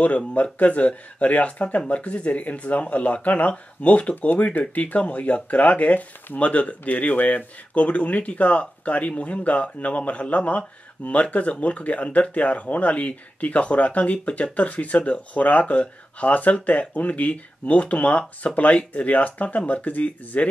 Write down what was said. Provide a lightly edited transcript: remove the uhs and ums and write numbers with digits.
और मरकज रियासतां ते मरकजी ज़ेर इंतजाम इलाका ना मुफ्त कोविड टीका मुहैया करा गए मदद दे रही है। कोविड-19 टीकाकारी मुहिम का नवा मरहला मा मरकज मुल्क के अंदर तैयार होने वाली टीका खुराकां की 75% खुराक हासिल ते उनकी मुफ्त मा सप्लाई रियासतां ते मरकजी ज़ेर।